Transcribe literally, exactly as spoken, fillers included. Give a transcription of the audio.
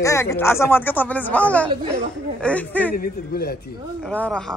قلت عسى ما تقطها بالزباله. استني ان انت تقولي هاتيه. لا راح.